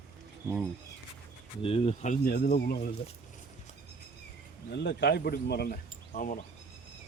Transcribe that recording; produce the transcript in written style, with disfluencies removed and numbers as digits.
ம். இது அழிஞ்சு எதில் கூட அதில் நல்ல காய்பிடிப்பு மரண்ணே மாமரம்.